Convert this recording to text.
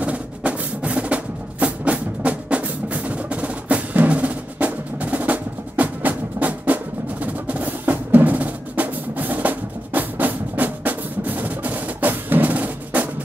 (no speech)